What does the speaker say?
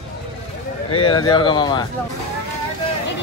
এই দেওগা মামা।